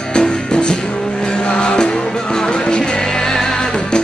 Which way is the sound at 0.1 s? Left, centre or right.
Left.